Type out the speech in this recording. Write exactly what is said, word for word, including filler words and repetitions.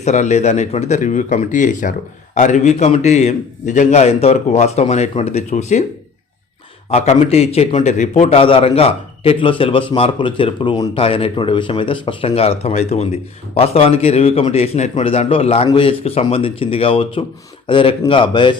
చేస్తారా లేదా అనేటువంటిది రివ్యూ కమిటీ వేశారు. ఆ రివ్యూ కమిటీ నిజంగా ఎంతవరకు వాస్తవం అనేటువంటిది చూసి, ఆ కమిటీ ఇచ్చేటువంటి రిపోర్ట్ ఆధారంగా టెట్లో సిలబస్ మార్పులు చేర్పులు ఉంటాయనేటువంటి విషయం అయితే స్పష్టంగా అర్థమవుతూ ఉంది. వాస్తవానికి రివ్యూ కమిటీ వేసినటువంటి దాంట్లో లాంగ్వేజెస్కి సంబంధించింది కావచ్చు, అదే రకంగా బయో.